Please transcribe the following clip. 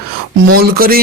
मोलकरी.